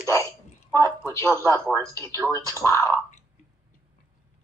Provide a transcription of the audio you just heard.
Today. What would your loved ones be doing tomorrow?